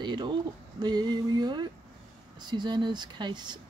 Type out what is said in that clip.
See it all? There we go. Suzannah's Case.